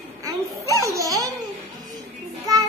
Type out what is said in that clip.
I'm singing.